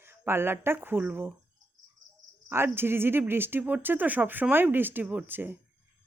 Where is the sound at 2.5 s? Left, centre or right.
Right.